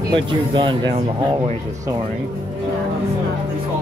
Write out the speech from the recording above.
But you've gone down the hallway to Soaring.